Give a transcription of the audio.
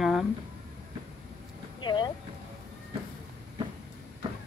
Ma'am. Yes.